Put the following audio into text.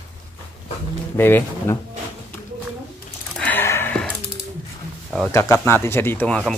Bebe, ano? Kakat natin siya dito mga.